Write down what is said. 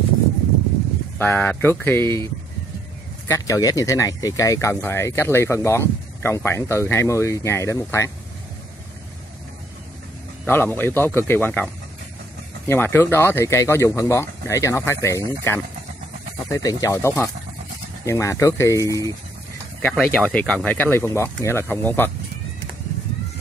Và trước khi cắt chồi ghép như thế này thì cây cần phải cách ly phân bón trong khoảng từ 20 ngày đến 1 tháng. Đó là một yếu tố cực kỳ quan trọng. Nhưng mà trước đó thì cây có dùng phân bón để cho nó phát triển cành, nó phát triển chồi tốt hơn. Nhưng mà trước khi cắt lấy chồi thì cần phải cách ly phân bón, nghĩa là không bón phân.